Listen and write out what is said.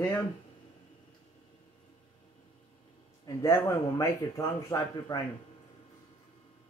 In. And definitely will make your tongue slap your brain.